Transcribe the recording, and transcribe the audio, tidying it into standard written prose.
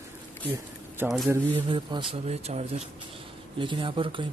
ये चार्जर भी है मेरे पास, सब है चार्जर, लेकिन यहाँ पर कहीं।